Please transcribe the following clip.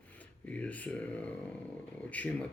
із очима.